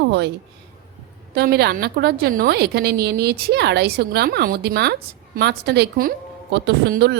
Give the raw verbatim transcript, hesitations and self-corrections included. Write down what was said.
হয়। তো আমি রান্না করার জন্য এখানে নিয়ে নিয়েছি আড়াইশো গ্রাম আমুদি মাছ। মাছটা দেখুন কত সুন্দর।